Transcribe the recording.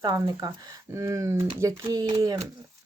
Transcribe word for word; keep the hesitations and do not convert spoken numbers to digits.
Наставника, які.